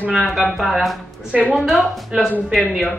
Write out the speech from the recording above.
Una acampada. Segundo, los incendios.